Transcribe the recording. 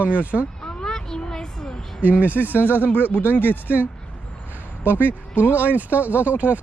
Yapamıyorsun? Ama inmesi zor. İnmesi, sen zaten buradan geçtin. Bak bir bunun aynısı da zaten o tarafta.